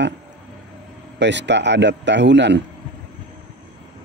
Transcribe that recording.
Pesta adat tahunan.